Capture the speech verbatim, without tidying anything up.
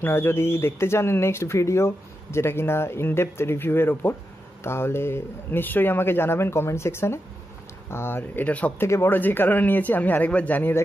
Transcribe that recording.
আপনারা যদি দেখতে চান নেক্সট ভিডিও যেটা কিনা ইনডেপথ রিভিউয়ের ওপর, তাহলে নিশ্চয়ই আমাকে জানাবেন কমেন্ট সেকশানে। আর এটা সবথেকে বড় যে কারণে নিয়েছি, আমি আরেকবার জানিয়ে রাখি।